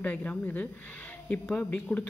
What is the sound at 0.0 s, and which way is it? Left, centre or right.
A woman's voice, centre.